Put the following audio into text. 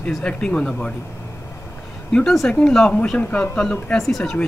Is acting on a body. Newton second law of motion का ताल्लुक ऐसी situation.